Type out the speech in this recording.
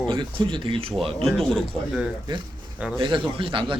이게 컨디션 되게 좋아. 눈도 그렇고. 네. 예? 알았어. 애가 좀 훨씬 안.